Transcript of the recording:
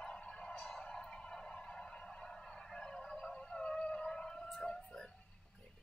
It's going flip. Okay, good.